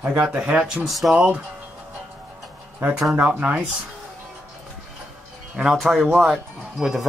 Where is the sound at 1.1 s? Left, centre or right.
Centre.